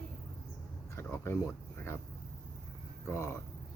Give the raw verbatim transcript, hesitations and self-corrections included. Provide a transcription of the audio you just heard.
ขัดออกให้หมดนะครับ ก็